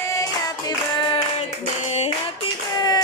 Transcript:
Happy birthday, happy birthday.